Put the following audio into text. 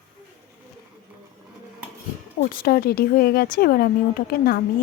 ওটসটা ready হয়ে গেছে। এবার আমি ওটাকে নামিয়ে।